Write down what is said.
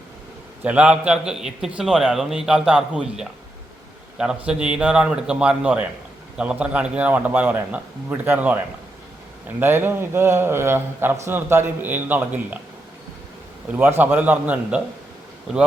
ചില ആൾക്കാർക്ക് എത്തിക്സ് എന്ന് പറയാം, അതൊന്നും ഈ കാലത്ത് ആർക്കും ഇല്ല. കറപ്ഷൻ ചെയ്യുന്നവരാണ് മിടുക്കന്മാരെന്ന് പറയുന്നത്, കള്ളത്തരം കാണിക്കുന്നവരാണ് മണ്ടന്മാരെന്ന് പറയുന്നത്, മിടുക്കാരെന്ന് പറയുന്നത്. എന്തായാലും ഇത് കറപ്ഷൻ നിർത്താതെ ഇത് നടക്കില്ല. ഒരുപാട് സമരം നടന്നിട്ടുണ്ട്, ഒരുപാട്.